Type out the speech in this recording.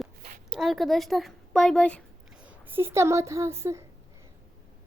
Arkadaşlar, bay bay. Sistem hatası.